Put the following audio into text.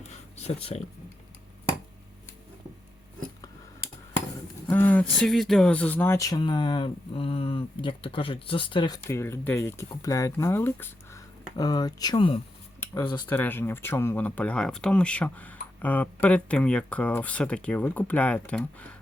Все це. Це відео зазначене, як то кажуть, застерегти людей, які купляють на OLX. Чому застереження? В чому воно полягає? В тому, що перед тим, як все-таки ви купляєте,